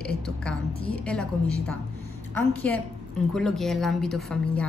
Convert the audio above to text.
E toccanti e la comicità. Anche in quello che è l'ambito familiare.